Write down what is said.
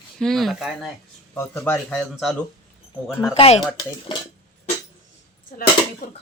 आता काय नाही, पाऊस तर बारीक आहे अजून चालू, उघडणार काय? काय वाटतंय. चला, तुम्ही पण.